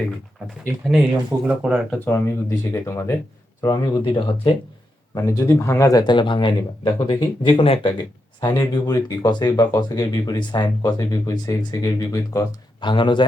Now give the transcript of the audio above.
আচ্ছা, এখানে এই অঙ্কগুলো করার একটা চরমী বুদ্ধি শেখাই তোমাদের। চরমী বুদ্ধিটা হচ্ছে, মানে যদি ভাঙা যায় তাহলে ভাঙায় নিবা। দেখো দেখি যে কোনো একটাকে, সাইনের বিপরীত কি কসেক বা কসেকের বিপরীত সাইন, কসের বিপরীত সেক, সেকের বিপরীত কস, ভাঙানো যায়।